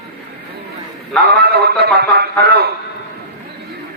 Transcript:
నల్వాద ఉత్తర పద్మ గారు.